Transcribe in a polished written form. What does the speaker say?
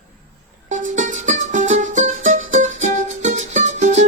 (no speech)